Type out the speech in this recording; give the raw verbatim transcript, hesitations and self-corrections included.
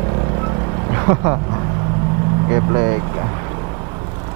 Geblek.